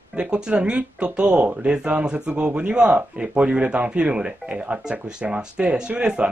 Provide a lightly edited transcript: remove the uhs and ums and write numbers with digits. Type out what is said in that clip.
で、こちらニットとレザーの接合部には、ポリウレタンフィルムで、圧着してまして、シューレースは